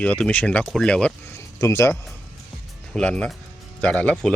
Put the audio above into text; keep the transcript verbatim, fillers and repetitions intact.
किंवा तुम्ही शेंडा खोडल्यावर तुमचा फुलांना, झाडाला फुलं.